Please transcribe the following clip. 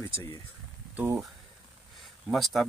भी चाहिए। तो मस्त आप।